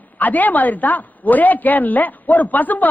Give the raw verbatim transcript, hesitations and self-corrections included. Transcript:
அதே மாதிரி தான் ஒரே கேன்ல ஒரு பசும்பால்.